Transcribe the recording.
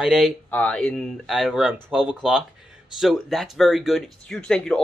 Friday at around 12 o'clock. So that's very good. Huge thank you to all.